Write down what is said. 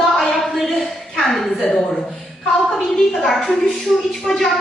Ayakları kendinize doğru. Kalkabildiği kadar, çünkü şu iç bacak.